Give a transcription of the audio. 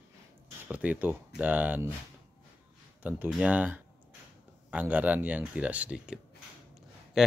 Seperti itu, dan tentunya anggaran yang tidak sedikit. Oke.